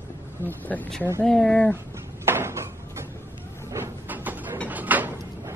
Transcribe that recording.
Picture there.